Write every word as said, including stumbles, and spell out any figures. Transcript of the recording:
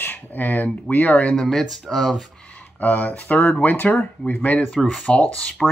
And we are in the midst of uh, third winter. We've made it through false spring.